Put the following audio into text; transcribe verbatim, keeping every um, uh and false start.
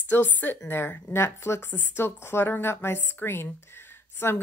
Still sitting there. Netflix is still cluttering up my screen. So I'm